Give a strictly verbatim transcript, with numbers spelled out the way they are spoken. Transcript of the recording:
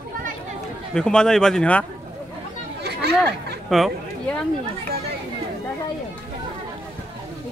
बेखौ मा जायो बाजै नोंहा? आङो? औ। बेयो आंनि बिदा जायो।